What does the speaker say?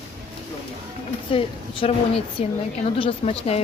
Це червоні цінники, ну дуже смачне.